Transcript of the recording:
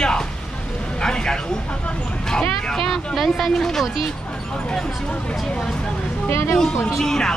哪里来的？这人参乌骨鸡。对啊，这乌骨鸡。啦。